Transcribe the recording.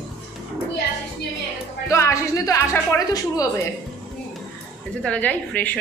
তো আসিসনি, তো আসার পরে তো শুরু হবে। আচ্ছা তাহলে যাই, ফ্রেশ।